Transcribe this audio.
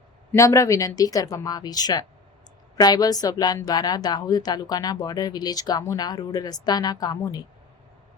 નમ્ર વિનંતી કરવામાં આવી છે. ટ્રાઇબલ સબપ્લાન દ્વારા દાહોદ તાલુકાના બોર્ડર વિલેજ ગામોના રોડ રસ્તાના કામોને.